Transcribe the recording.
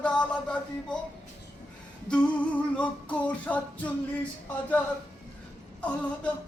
আলাদা জীবন, 2,47,000 আলাদা।